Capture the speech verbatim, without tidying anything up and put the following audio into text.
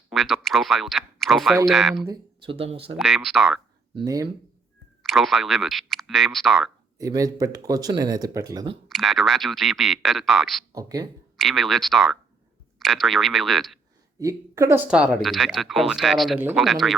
Window. Profile tab. Profile profile tab. ఏముంది చూద్దాం ఒకసారి. Name star. Name. Profile image. Name star. Image పెట్టుకోవచ్చు, నేనైతే పెట్టలేదు. Nagaraju G B. Edit box. Okay. Email I D star. Enter your email I D. ఇక్కడ star అడిగింది. అక్కడ Detected colon text. star అడగలేదు. మనం Quote enter your